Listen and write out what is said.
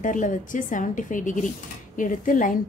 சென்டரில் வச்சு 75 டிகிரி எடுத்து லைன்.